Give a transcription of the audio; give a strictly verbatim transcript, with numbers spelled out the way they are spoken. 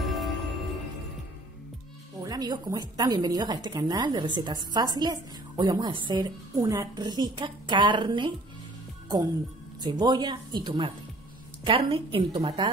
Hola amigos, ¿cómo están? Bienvenidos a este canal de recetas fáciles. Hoy vamos a hacer una rica carne con cebolla y tomate. Carne entomatada.